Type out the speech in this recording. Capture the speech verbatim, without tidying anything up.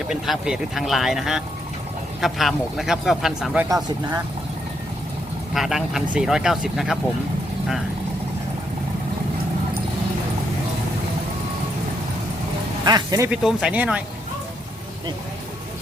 จะเป็นทางเพจหรือทางไลน์นะฮะ ถ้าผ่าหมกนะครับก็พันสามร้อยเก้าสิบนะฮะ ผ่าดังพันสี่ร้อยเก้าสิบนะครับผม อ่า อ่ะทีนี้พี่ตูมใส่นี่ให้หน่อย นี่